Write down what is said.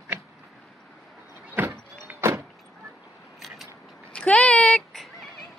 Quick!